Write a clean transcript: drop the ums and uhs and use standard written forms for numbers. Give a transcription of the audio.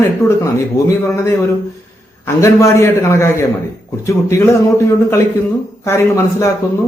ഇട്ടുകൊടുക്കണം. ഈ ഭൂമി എന്ന് പറയുന്നത് ഒരു അംഗൻവാടിയായിട്ട് കണക്കാക്കിയാൽ മതി. കൊച്ചു കുട്ടികൾ അങ്ങോട്ടും ഇങ്ങോട്ടും കളിക്കുന്നു, കാര്യങ്ങൾ മനസ്സിലാക്കുന്നു.